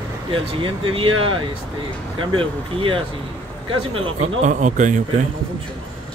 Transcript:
Y al siguiente día, cambio de bujías y casi me lo afinó. Pero no funcionó.